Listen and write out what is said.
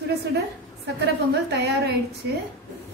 சுட சுட சக்கரை பொங்கல் தயாராகிடுச்சு.